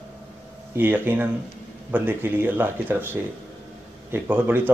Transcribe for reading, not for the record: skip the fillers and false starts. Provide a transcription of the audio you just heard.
ये यकीनन बंदे के लिए अल्लाह की तरफ से एक बहुत बड़ी।